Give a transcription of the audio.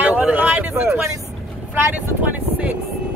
Flight is the 26th.